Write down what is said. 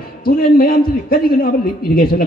ꯇꯨꯔꯦꯟ ꯃꯌꯥꯝꯁꯤꯗꯤ ꯀꯔꯤꯒꯤꯅꯣ ꯍꯥꯏꯕ ꯂꯤꯐ ꯏꯔꯤꯒꯦꯁꯟ꯫